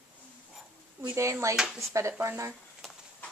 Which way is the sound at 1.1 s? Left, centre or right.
Right.